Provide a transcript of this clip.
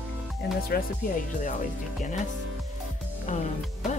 In this recipe, I usually always do Guinness. But